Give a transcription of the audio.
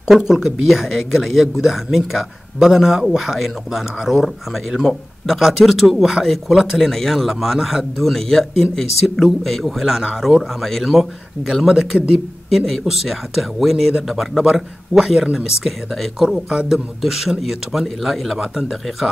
Qulqulka biyaha ee galaya gudaha minka badanaa waxa ay noqdaan caruur ama ilmo. Dhakhaatiirtu waxa ay kula talinayaan lamaanaha doonaya in ay si dhow ay u helaan caruur ama ilmo galmada kadib in ay u seexato haweeneyda dhabardhabar, wax yarna miskaheeda ay kor u qaado muddo 15 ilaa 20 daqiiqo.